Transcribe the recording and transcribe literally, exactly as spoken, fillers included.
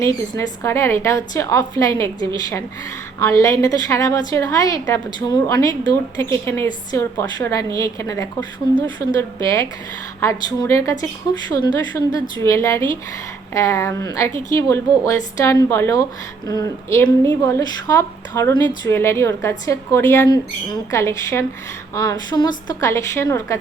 Business করে। আর এটা হচ্ছে অফলাইন এক্সিবিশান, অনলাইনে তো সারা বছর হয়। এটা ঝুমুর অনেক দূর থেকে এখানে এসছে ওর পসরা নিয়ে। এখানে দেখো সুন্দর সুন্দর ব্যাগ, আর ঝুমুরের কাছে খুব সুন্দর সুন্দর জুয়েলারি, আর কি কী বলবো, ওয়েস্টার্ন বলো, এমনি বলো, সব ধরনের জুয়েলারি ওর কাছে, কোরিয়ান কালেকশান, সমস্ত কালেকশান ওর কাছে।